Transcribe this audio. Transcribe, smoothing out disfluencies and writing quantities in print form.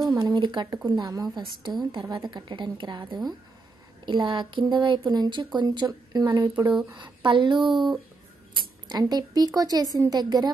మనం ఇది కట్టుకుందాము ఫస్ట్, తర్వాత కట్టడానికి రాదు. ఇలా కింద వైపు నుంచి కొంచెం మనం ఇప్పుడు పళ్ళు అంటే పీకో చేసిన దగ్గర.